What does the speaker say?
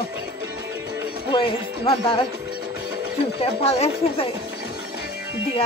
Pues no andar, si usted padece de